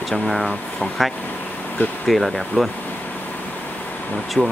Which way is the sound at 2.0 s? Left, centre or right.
Centre.